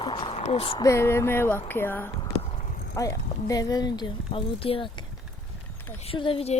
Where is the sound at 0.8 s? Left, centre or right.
Left.